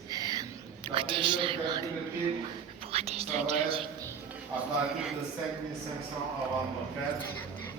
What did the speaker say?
Ateşler var. Bu ateşler gerçek değil. À partir de 5500 avant notre ère.